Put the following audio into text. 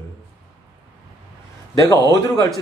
내가 어디로 갈지.